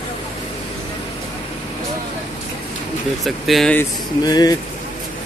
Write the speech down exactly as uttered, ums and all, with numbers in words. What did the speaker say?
देख सकते हैं इसमें।